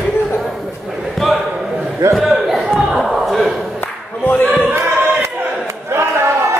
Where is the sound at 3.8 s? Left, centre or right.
Left.